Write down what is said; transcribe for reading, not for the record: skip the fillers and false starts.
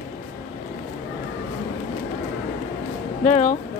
There, oh.